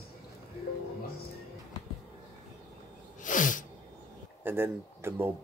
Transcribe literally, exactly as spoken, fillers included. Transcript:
And then the